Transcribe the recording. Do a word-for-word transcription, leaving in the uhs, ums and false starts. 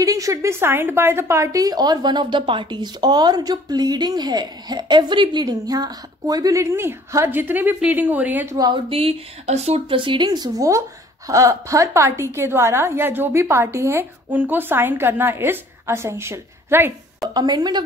Pleading should be signed by the party or one of the parties. और जो pleading है, every pleading, यहाँ कोई भी प्लीडिंग नहीं, हर जितनी भी प्लीडिंग हो रही है through out the suit proceedings, वो हर पार्टी के द्वारा या जो भी पार्टी है उनको साइन करना is essential, right. Amendment of.